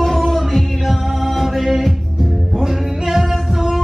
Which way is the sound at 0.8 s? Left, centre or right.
Centre.